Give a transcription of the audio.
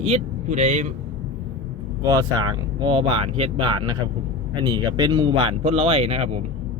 อิฐผู้ใด ก่อสร้างก่อบ้านเฮ็ดบ้านนะครับผมอันนี้ก็เป็นหมู่บ้านพลไว้นะครับผม